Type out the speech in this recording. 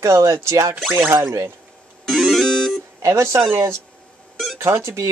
Go with Geography 100. Eversonians contribute.